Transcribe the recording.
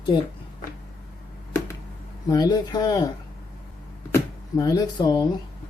7หมายเลข5หมายเลข2